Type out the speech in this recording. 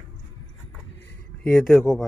ये देखो भाई।